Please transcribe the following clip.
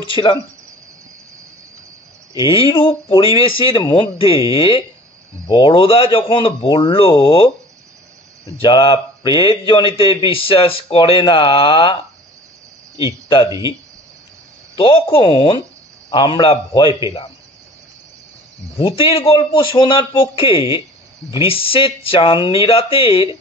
করছিলাম। এইরূপ পরিবেশের মধ্যে বড়দা যখন বলল, যারা প্রেতজনিতে বিশ্বাস করে না ইত্যাদি, তখন আমরা ভয় পেলাম। ভূতের গল্প শোনার পক্ষে গ্রীষ্মের চাঁদনি রাতের।